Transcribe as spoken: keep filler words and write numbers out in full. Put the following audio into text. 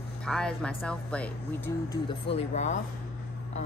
Pies myself, but we do do the fully raw.